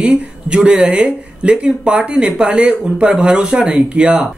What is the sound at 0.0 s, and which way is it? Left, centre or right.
Speech, centre.